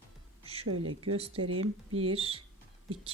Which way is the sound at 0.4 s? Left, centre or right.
Centre.